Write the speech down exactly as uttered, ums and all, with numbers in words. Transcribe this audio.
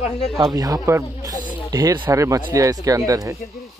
अब यहाँ पर ढेर सारे मछलियाँ इसके अंदर है।